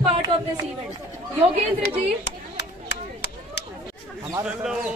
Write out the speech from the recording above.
Part of this event. Yogendra ji.